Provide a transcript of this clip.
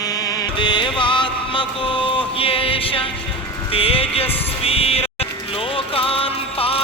దేవాత్మకో హ్యేష Tejashwi లోకాన్.